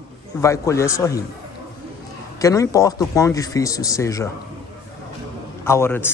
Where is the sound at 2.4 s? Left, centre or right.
Centre.